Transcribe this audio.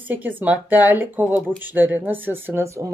8 Mart değerli kova burçları, nasılsınız?